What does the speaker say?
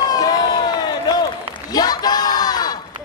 せーの、やったー。